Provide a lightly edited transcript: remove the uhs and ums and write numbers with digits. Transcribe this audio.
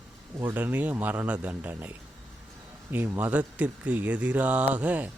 உடனே மரண தண்டனை. நீ மதத்திற்கு எதிராக.